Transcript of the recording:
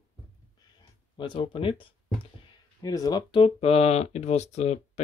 Let's open it. Here is a laptop. It was